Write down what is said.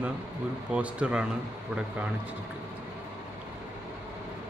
ഒരു പോസ്റ്ററാണ് ഇവിടെ കാണിച്ചിരിക്കുന്നത്.